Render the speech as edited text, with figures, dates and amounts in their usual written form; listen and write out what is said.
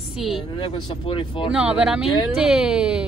Sì. Non è quel sapore forte. No, veramente.